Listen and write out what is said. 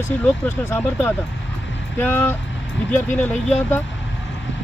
લોક પ્રશ્ન સાંભળતા હતા ત્યાં વિદ્યાર્થીને લઈ ગયા હતા.